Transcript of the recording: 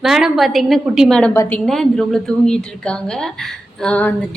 Madam பார்த்தீங்கன்னா, குட்டி madam பார்த்தீங்கன்னா இந்த ரூமில் தூங்கிட்டு இருக்காங்க. அந்த.